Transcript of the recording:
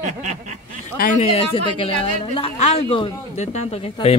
Ay, no, ya siento que le va a dar algo de tanto que está.